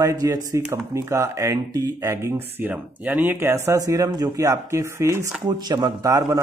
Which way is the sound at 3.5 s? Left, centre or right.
Right.